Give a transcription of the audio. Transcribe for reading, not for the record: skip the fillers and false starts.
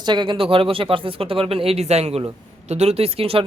টাকা কিন্তু ঘরে বসে পারচেস করতে পারবেন এই ডিজাইনগুলো। তো দ্রুত স্ক্রিনশট।